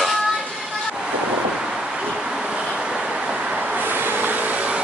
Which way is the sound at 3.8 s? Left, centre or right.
Right.